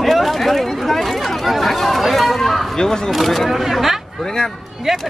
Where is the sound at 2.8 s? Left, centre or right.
Centre.